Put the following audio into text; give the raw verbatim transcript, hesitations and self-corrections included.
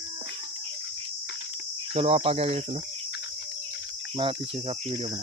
चलो आप आगे आगे चलो, मैं पीछे से आपकी वीडियो बना।